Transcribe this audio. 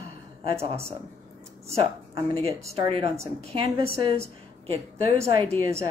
That's awesome. So I'm going to get started on some canvases, get those ideas